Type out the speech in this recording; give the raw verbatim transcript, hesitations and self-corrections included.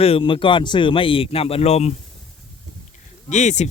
ซื้อเมื่อก่อนซื้อมาอีกน้ำอัดลม ยี่สิบ